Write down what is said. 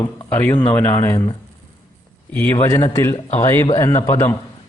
അറിയുന്നവനാണ് എന്ന്. ഈ വചനത്തിൽ ഗൈബ് എന്ന പദം